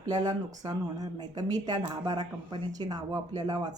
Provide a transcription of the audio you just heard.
आपल्याला नुकसान होणार नाही. तर मी त्या 10-12 कंपन्यांची नावं आपल्याला वाच.